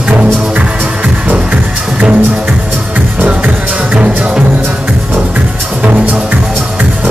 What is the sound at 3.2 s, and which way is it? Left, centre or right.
Music, right.